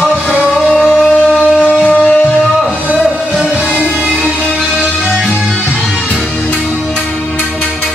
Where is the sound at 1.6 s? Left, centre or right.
Left.